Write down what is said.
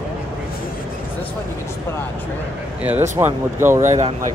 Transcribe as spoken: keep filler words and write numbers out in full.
This one you can just put on a trailer. Yeah, this one would go right on like.